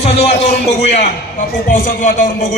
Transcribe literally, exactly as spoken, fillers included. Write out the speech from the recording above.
पावसाचं वातावरण बघूया बापू, पावसाचं वातावरण बघूया.